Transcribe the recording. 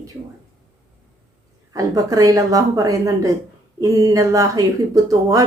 അൽ ബഖറയിൽ അള്ളാഹു പറയുന്നുണ്ട്, ഇന്നല്ലാഹ യുഹിബ്ബു.